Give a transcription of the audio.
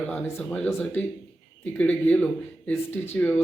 आणि समाजासाठी तिकडे गेलो. STची व्यवस्था.